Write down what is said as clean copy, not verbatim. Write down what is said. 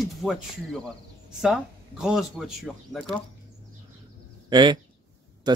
Voiture. Ça, grosse voiture, d'accord? Eh, t'as